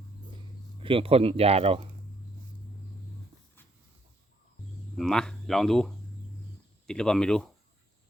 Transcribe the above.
เครื่องพ่นยาเรา มาลองดู ติดหรือเปล่าไม่รู้